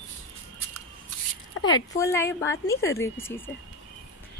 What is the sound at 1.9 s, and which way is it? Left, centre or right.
Speech, centre.